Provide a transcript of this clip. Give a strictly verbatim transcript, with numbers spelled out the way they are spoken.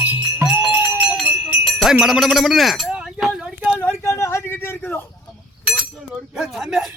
தாய் மட மட மட மடன்னு. அங்கே லொடுக்கா லொடுக்கான்னு ஆடிக்கிட்டே இருக்குதோ. ஏ, சாமி.